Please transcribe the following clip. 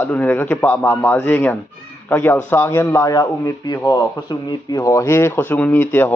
Lun hile ka kipah mama jingin. Ka gel sangin laiya um mipi ho, khosung mipi ho hi, khosung mite ho.